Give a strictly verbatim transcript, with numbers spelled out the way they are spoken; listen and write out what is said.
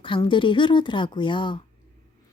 강들이 흐르더라고요.